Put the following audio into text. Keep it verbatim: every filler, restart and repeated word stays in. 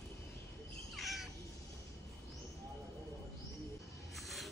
(no speech)